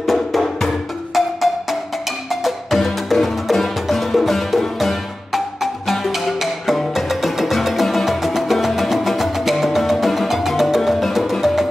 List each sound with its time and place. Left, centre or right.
0.0 s music: centre